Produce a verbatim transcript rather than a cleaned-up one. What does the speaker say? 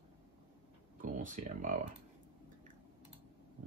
¿Cómo se llamaba?